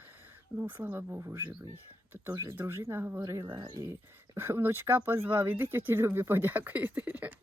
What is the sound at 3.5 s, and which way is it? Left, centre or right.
Speech, right.